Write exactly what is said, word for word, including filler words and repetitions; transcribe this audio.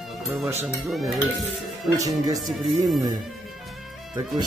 Мы в вашем доме, вы очень гостеприимные. Такой.